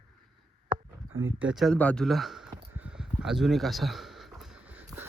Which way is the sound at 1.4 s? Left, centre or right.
Centre.